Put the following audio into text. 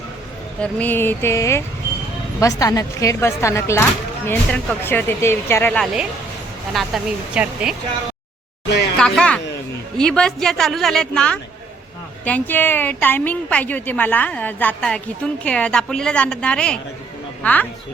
तर मी इथे बसस्थानक, खेड बसस्थानकला नियंत्रण कक्ष तिथे विचारायला आले आणि आता मी विचारते. काका, ई बस ज्या चालू झाल्यात ना, त्यांचे टायमिंग पाहिजे होते मला. जाता इथून दापोलीला जाणार आहे. हा.